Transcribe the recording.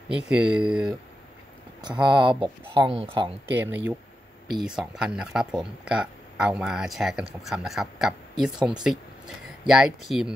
นี่คือ ข้อบกพร่องของเกมในยุคปี 2000 นะครับผมก็เอามาแชร์กันขำๆนะครับ กับ East Home Six ย้ายทีม